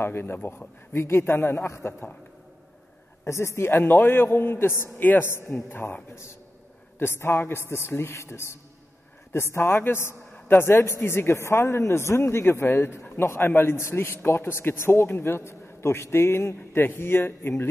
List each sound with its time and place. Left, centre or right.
0.0 s a man's voice: left
3.3 s a man's voice: left
5.0 s a man's voice: left
7.0 s a man's voice: left